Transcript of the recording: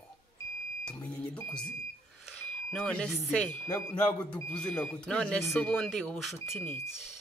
Tumenyanye dukuze. None se Ntabwo dukuze, ntabwo. None se ubundi ubushuti ni iki?